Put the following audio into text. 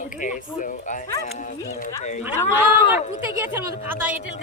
Okay, so I have a very আমার পুঁতে গিয়েছে, এর মধ্যে কাদা এঁটেল।